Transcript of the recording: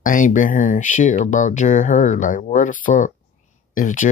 I ain't been hearing shit about Judd Hurd. Like, where the fuck is Judd?